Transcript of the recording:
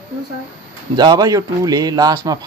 जब यो टूले लास्टमा।